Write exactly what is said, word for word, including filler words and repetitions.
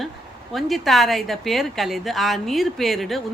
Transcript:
ಒಂಜಿ ತಾರಾಯಿದ ಪೇರು ಕಲೆದು ಆ ನೀರು ಪೇರುಡು.